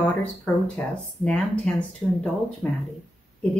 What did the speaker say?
Daughter's protests, Nan tends to indulge Mattie. It